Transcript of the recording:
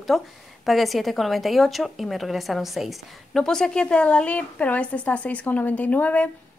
Pagué $7.98 y me regresaron 6. No puse aquí de la Lip, pero este está a $6.99.